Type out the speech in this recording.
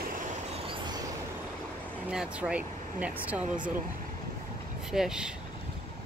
And that's right next to all those little fish.